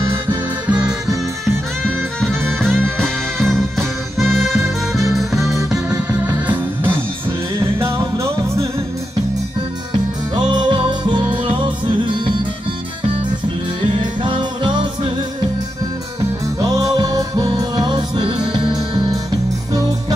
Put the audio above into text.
Przyjechał w nocy, koło północy. Przyjechał w nocy, koło północy.